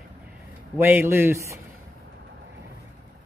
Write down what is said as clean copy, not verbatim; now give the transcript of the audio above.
Way loose.